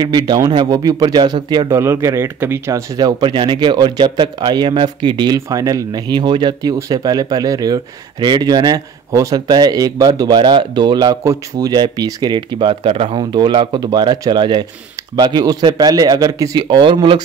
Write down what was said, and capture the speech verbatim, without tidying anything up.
भी डाउन है वो भी ऊपर जा सकती है और डॉलर के रेट का भी चांसेस है ऊपर जाने के। और जब तक I am F की डील फाइनल नहीं हो जाती उससे पहले पहले रेट रेट जो है ना हो सकता है एक बार दोबारा दो लाख को छू जाए, पीस के रेट की बात कर रहा हूँ, दो लाख को दोबारा चला जाए। बाकी उससे पहले अगर किसी और मुल्क।